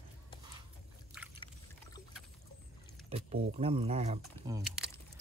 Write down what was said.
ไปปลูกนำนะครับ